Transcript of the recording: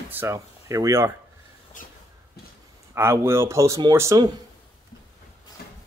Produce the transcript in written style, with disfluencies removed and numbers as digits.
So here we are. I will post more soon.